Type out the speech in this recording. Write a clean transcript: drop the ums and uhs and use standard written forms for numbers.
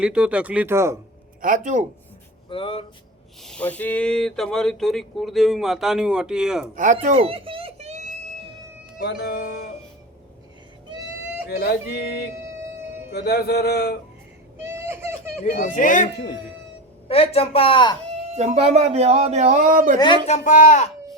તો તકલીફ હ. સાચું. બરાબર. પછી તમારી થોડી કુળદેવી માતાની ઓટી હ. સાચું. પણ પેલાજી કદાચ સર એ ચંપા. ચંપામાં બેહો બેહો એ બધું. ચંપા.